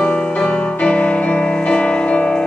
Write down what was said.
(no speech)